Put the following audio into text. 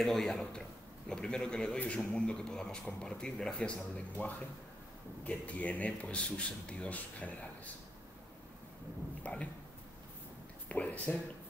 Doy al otro? Lo primero que le doy es un mundo que podamos compartir gracias al lenguaje que tiene, pues, sus sentidos generales. ¿Vale? Puede ser.